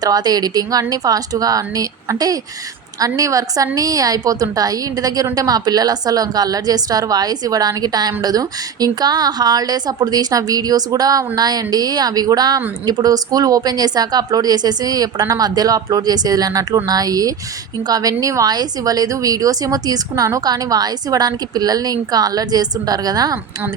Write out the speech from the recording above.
తర్వాత ఎడిటింగ్ అన్నీ ఫాస్ట్గా అన్నీ అంటే అన్ని వర్క్స్ అన్నీ అయిపోతుంటాయి. ఇంటి దగ్గర ఉంటే మా పిల్లలు అస్సలు ఇంకా అల్లరి చేస్తారు, వాయిస్ ఇవ్వడానికి టైం ఉండదు. ఇంకా హాలిడేస్ అప్పుడు తీసిన వీడియోస్ కూడా ఉన్నాయండి. అవి కూడా ఇప్పుడు స్కూల్ ఓపెన్ చేశాక అప్లోడ్ చేసేసి ఎప్పుడన్నా మధ్యలో అప్లోడ్ చేసేది అన్నట్లు ఉన్నాయి. ఇంకా అవన్నీ వాయిస్ ఇవ్వలేదు, వీడియోస్ ఏమో తీసుకున్నాను కానీ వాయిస్ ఇవ్వడానికి పిల్లల్ని ఇంకా అల్లరి చేస్తుంటారు కదా.